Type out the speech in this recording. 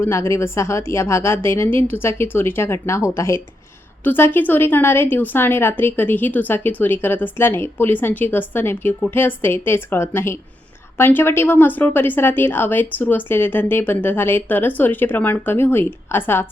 नागरी वसाहत या भागात दैनंदिन दुचाकी चोरीच्या घटना होत आहेत. दुचाकी चोरी करणारे दिवसा आणि रात्री कधीही दुचाकी चोरी करत असल्याने पोलिसांची गस्त नेमकी कुठे असते तेच कळत नाही. पंचवटी व म्हसरूळ परिसरातील अवैध सुरू असलेले धंदे बंद झाले तरच चोरीचे प्रमाण कमी होईल असा.